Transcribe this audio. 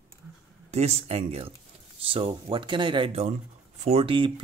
this angle. So what can I write down? 40.